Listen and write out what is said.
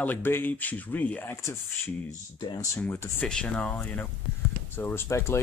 Babe, she's really active. She's dancing with the fish and all, you know. So respect, ladies.